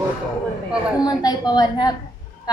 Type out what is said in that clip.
कुमनताई पवार ह्या.